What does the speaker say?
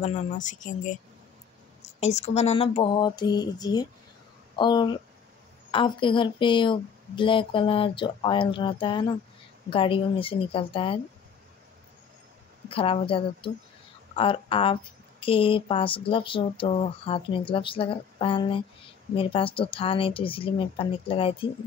बनाना सीखेंगे। इसको बनाना बहुत ही इजी है। और आपके घर पे ब्लैक वाला जो ऑयल रहता है ना, गाड़ियों में से निकलता है, ख़राब हो जाता तो, और आपके पास ग्लव्स हो तो हाथ में ग्लव्स लगा पहन लें। मेरे पास तो था नहीं तो इसलिए मैं पन्नी लगाई थी।